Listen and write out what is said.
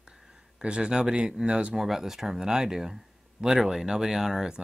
Because there's nobody knows more about this term than I do. Literally, nobody on earth.